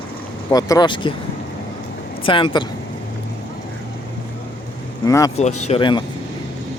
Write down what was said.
Потрошки. Центр. На площу Ринок.